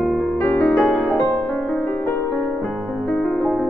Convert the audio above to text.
(no speech)